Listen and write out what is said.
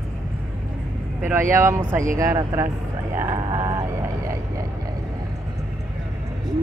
Pero allá vamos a llegar atrás. Allá, allá, allá, allá, allá.